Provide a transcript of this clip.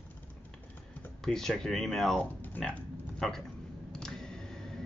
Please check your email now. Okay.